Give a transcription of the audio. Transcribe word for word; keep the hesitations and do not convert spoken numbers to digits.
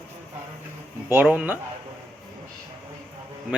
বড় ওড়না।